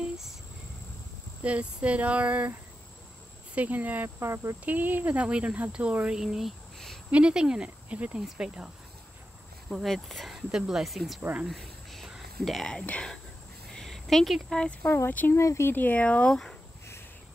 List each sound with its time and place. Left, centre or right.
1.4 s speech: right
3.5 s speech: right
4.2 s speech: right
4.6 s speech: right; by 6.5 s centre
7.1 s speech: centre
9.8 s speech: centre
11.4 s cricket: centre
12.4 s speech: centre
13.7 s a sound: centre
15.0 s speech: left
15.3 s speech: left
15.7 s speech: left
16.3 s speech: centre